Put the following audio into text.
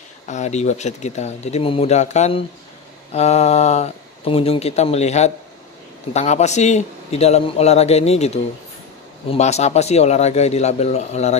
di website kita. Jadi memudahkan pengunjung kita melihat tentang apa sih di dalam olahraga ini gitu, membahas apa sih olahraga di label olahraga.